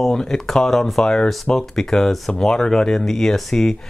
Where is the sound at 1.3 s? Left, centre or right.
Centre.